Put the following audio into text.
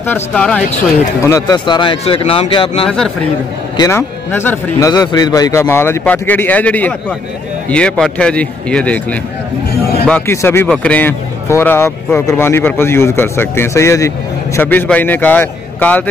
17171। 69171। नाम क्या है अपना? नजर फरीद। क्या नाम? नजर फरीद। नजर फरीद भाई का माल है जी। पठ केड़ी है जड़ी है? ये पठ है जी, ये देख लें। बाकी सभी बकरे हैं और आप कुर्बानी पर्पज यूज़ कर सकते हैं। सही है जी। 26 भाई ने कहा है। काल।